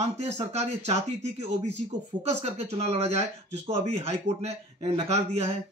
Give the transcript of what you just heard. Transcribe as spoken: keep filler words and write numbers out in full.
मानते हैं सरकार ये चाहती थी कि ओबीसी को फोकस करके चुनाव लड़ा जाए, जिसको अभी हाईकोर्ट ने नकार दिया है?